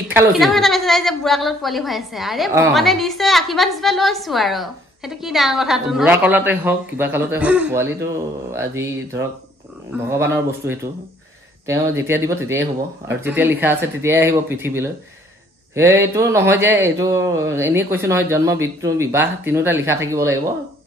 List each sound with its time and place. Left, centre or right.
0.1 s a woman's voice: centre